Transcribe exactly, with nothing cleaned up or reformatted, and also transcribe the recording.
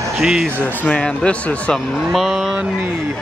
Jesus, man, this is some money.